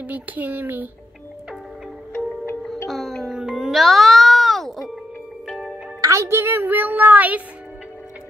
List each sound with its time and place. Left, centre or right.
0.0 s speech: centre
2.9 s music: centre
5.9 s speech: right; by 7.4 s centre